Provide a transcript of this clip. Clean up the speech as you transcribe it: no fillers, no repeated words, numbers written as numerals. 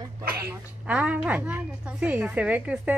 Por la noche. Ah, vaya. Sí, se ve que usted.